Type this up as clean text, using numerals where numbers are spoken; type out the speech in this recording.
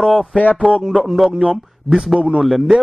Feetoo ndoog ñoom bis boobu noonu leen.